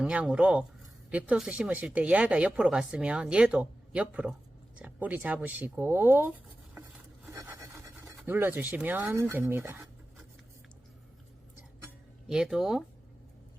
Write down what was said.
방향으로 리토스 심으실 때 얘가 옆으로 갔으면 얘도 옆으로, 자, 뿌리 잡으시고 눌러주시면 됩니다. 자, 얘도.